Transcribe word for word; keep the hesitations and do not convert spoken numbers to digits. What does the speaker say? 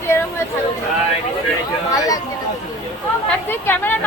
এরকম হয়ে থাকবি, ভালো লাগছে না তোকে। ক্যামেরা।